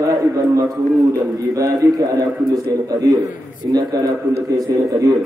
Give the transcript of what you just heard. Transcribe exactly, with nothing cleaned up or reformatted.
غائبا مطرودا ببابك على كل شيء قدير، إنك على كل شيء قدير.